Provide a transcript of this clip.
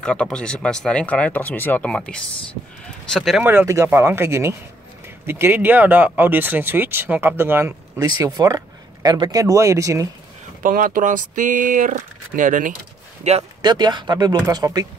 Atau posisi steering karena ini transmisi otomatis. Setirnya model 3 palang kayak gini. Di kiri dia ada audio steering switch lengkap dengan receiver. Airbagnya 2 ya di sini. Pengaturan setir ini ada nih. Dia lihat ya, tapi belum teleskopik.